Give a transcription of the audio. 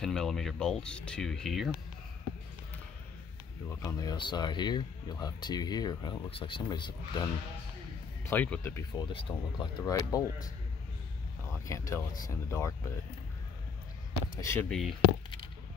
10 millimeter bolts, two here. If you look on the other side here, you'll have two here. Well, it looks like somebody's played with it before. This don't look like the right bolt. Oh, I can't tell, it's in the dark, but it should be.